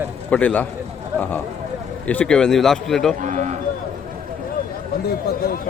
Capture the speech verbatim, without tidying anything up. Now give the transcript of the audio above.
ಕೊಟ್ಟಿಲ್ಲ. ಹಾಂ ಹಾಂ ಎಷ್ಟಕ್ಕೆ ನೀವು ಲಾಸ್ಟ್ ರೇಟು? ಒಂದು ಇಪ್ಪತ್ತೈದು.